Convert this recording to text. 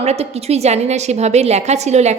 আমরা তো কিছুই জানি না, সেভাবে লেখা ছিল।